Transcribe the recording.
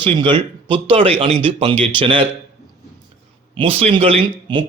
முஸ்லிம்கள் புத்தாடை அணிந்து பங்கேற்றனர். முஸ்லிம்களின்.